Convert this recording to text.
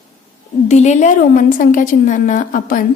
दिलेल्या रोमन संख्या चिन्हांना आपण